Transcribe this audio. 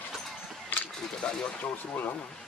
គឺក៏ដាក់យកចូលស្រួលហ្នឹង។